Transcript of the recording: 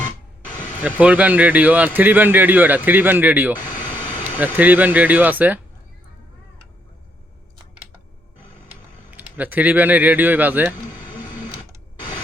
এটা 4 band radio আর 3 band radio, এটা 3 band radio, এটা 3 ব্যান্ড রেডিও আছে। এটা 3 ব্যান্ডের রেডিওই বাজে।